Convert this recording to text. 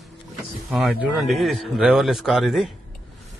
ఇది చూడండి, driverless car ఇది.